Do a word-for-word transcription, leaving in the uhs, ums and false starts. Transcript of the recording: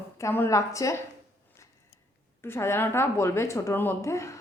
কেমন লাগছে একটু সাজানোটা বলবে ছোটোর মধ্যে।